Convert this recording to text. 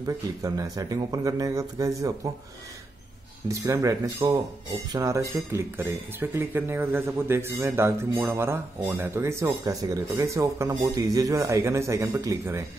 पे क्लिक करना है। सेटिंग ओपन करने के बाद गाइस आपको display and brightness को ऑप्शन आ रहा है, इस पर क्लिक करें। इस पर क्लिक करने के बाद गाइस आपको देख सकते हैं dark theme mode हमारा ऑन है। तो इसे ऑफ कैसे करें? तो इसे ऑफ करना बहुत ईजी है। जो आइकन है इस आइकन पर क्लिक करें।